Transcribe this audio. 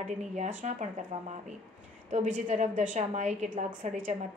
માટેની યાચના પણ કરવામાં આવી. તો બીજી તરફ દશામાએ કેટલાક સ્થળે ચમત્કાર.